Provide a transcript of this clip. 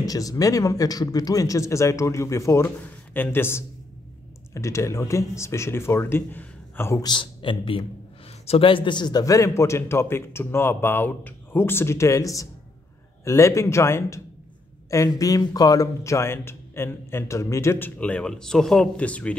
Inches minimum, it should be 2 inches, as I told you before in this detail, okay, especially for the hooks and beam. So guys, this is the very important topic to know about hooks details, lapping joint and beam column joint in intermediate level. So hope this video.